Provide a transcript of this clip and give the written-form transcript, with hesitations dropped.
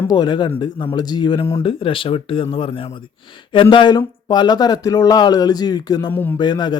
പോലെ കണ്ട് നമ്മൾ ജീവനം കൊണ്ട് രക്ഷപ്പെട്ട് എന്ന് പറഞ്ഞാൽ മതി. എന്തായാലും പലതരത്തിലുള്ള ആളുകൾ ജീവിക്കുന്ന മുംബൈ നഗരം.